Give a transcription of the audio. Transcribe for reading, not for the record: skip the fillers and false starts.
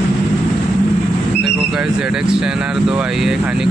देखो guys ZX-10R 2 आई है। खानी।